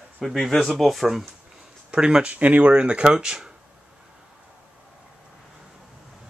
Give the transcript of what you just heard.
Would be visible from pretty much anywhere in the coach.